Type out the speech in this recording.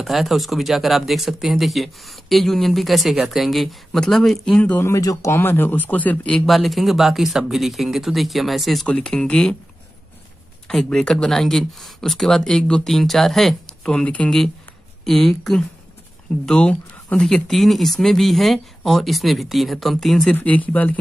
बताया था, उसको भी जाकर आप देख सकते हैं। देखिए A union B कैसे ज्ञात करेंगे, मतलब इन दोनों में जो कॉमन है उसको सिर्फ एक बार लिखेंगे, बाकी सब भी लिखेंगे। तो देखिए हम ऐसे इसको लिखेंगे, एक ब्रैकेट बनाएंगे, उसके बाद 1 2 3 4 है तो हम लिखेंगे 1 2, और देखिए 3 इसमें भी है और इसमें भी 3 है, तो हम 3 सिर्फ एक ही बार लिखेंगे।